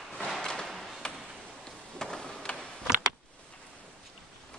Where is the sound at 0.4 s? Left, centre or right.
Centre.